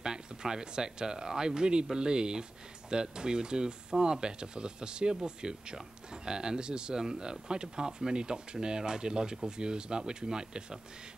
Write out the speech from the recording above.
Back to the private sector, I really believe that we would do far better for the foreseeable future, and this is quite apart from any doctrinaire ideological views about which we might differ.